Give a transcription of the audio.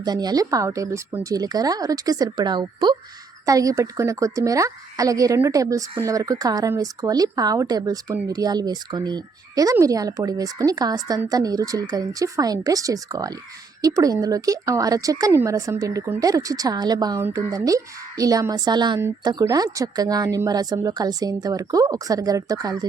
ధనియాలు, పావు table spoon జీలకర్ర, రుచికి సరిపడా ఉప్పు, తరిగి పెట్టుకున్న కొత్తిమీర, అలాగే 2 టేబుల్ స్పూన్ల వరకు కారం వేసుకోవాలి. పావు టేబుల్ స్పూన్ మిరియాలు వేసుకొని లేదా మిరియాల పొడి వేసుకొని కాస్తంత నీరు చిలకరించి ఫైన్ పేస్ట్ చేసుకోవాలి. ఇప్పుడు ఇందులోకి అరచెక్క నిమ్మరసం పిండుకుంటే రుచి చాలా బాగుంటుందండి. ఇలా మసాలా అంతా కూడా చక్కగా నిమ్మరసంలో కలిసేంత వరకు ఒకసారి గరిటతో కలిసి.